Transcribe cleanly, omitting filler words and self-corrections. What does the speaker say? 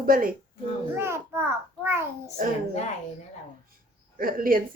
เบอรี่ แม่บอกไว้ เสียงได้นะเรา เรียน